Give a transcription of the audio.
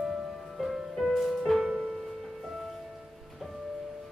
(no speech)